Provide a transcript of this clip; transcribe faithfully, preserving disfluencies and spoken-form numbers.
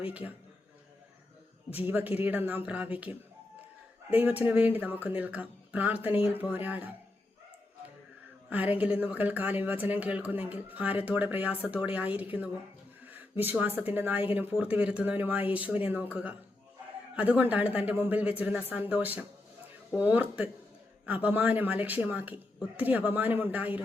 പ്രാപിക്കുക. ജീവകിരീടം നാം പ്രാപിക്കും. ദൈവത്തിനു വേണ്ടി നമുക്ക് നിൽക്കാം, പ്രാർത്ഥനയിൽ പോരാടാം. ആരെങ്കിലും ഇന്ന് പകൽക്കാലം വചനം കേൾക്കുന്നെങ്കിൽ ഭാരത്തോടെ പ്രയാസത്തോടെ ആയിരിക്കുന്നുവോ? വിശ്വാസത്തിന്റെ നായകനും പൂർത്തി വരുത്തുന്നവനുമായ യേശുവിനെ നോക്കുക. അതുകൊണ്ടാണ് തന്റെ മുമ്പിൽ വെച്ചിരുന്ന സന്തോഷം ഓർത്ത് അപമാനം അലക്ഷ്യമാക്കി. ഒത്തിരി അപമാനമുണ്ടായിരുന്നു.